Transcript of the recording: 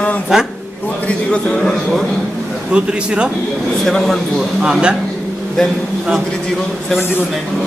230714. 230 714. Then? Then 230709.